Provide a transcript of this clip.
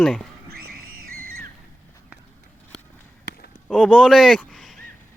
ও বলে।